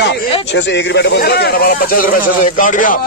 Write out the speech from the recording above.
601 रुपया, डबल 2, 11, 12, 50 रुपया, 651 रुपया।